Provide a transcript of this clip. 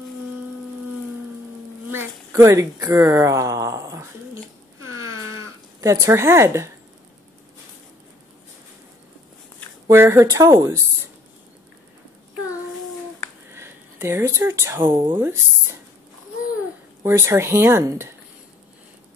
Good girl. That's her head. Where are her toes? There's her toes. Where's her hand?